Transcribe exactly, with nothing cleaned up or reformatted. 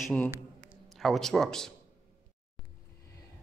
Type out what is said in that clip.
How it works.